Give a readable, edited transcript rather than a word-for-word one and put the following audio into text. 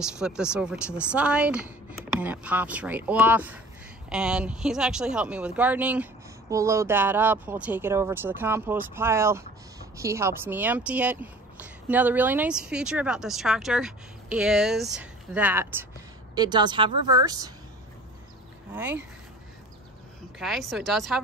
Just flip this over to the side and it pops right off. And he's actually helped me with gardening. We'll load that up. We'll take it over to the compost pile. He helps me empty it. Now, the really nice feature about this tractor is that it does have reverse. Okay, so it does have